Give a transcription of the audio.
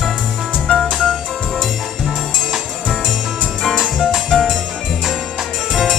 (no speech)